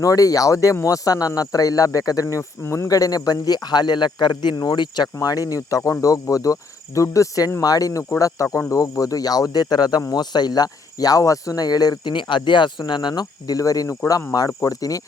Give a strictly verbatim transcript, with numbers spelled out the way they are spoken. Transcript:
ನೋಡಿ, ಯಾವುದೇ ಮೋಸ ನನ್ನ ಹತ್ರ ಇಲ್ಲ. ಬೇಕಾದರೆ ನೀವು ಮುಂದ್ಗಡೆನೆ ಬಂದು ಹಾಲೆಲ್ಲ ಕರ್ದು ನೋಡಿ, ಚೆಕ್ ಮಾಡಿ ನೀವು ತಗೊಂಡು ಹೋಗ್ಬೋದು. ದುಡ್ಡು ಸೆಂಡ್ ಮಾಡಿನೂ ಕೂಡ ತಗೊಂಡು ಹೋಗ್ಬೋದು. ಯಾವುದೇ ಥರದ ಮೋಸ ಇಲ್ಲ. ಯಾವ ಹಸುನ ಹೇಳಿರ್ತೀನಿ, ಅದೇ ಹಸುನ ನಾನು ಡೆಲಿವರಿನೂ ಕೂಡ ಮಾಡಿಕೊಡ್ತೀನಿ.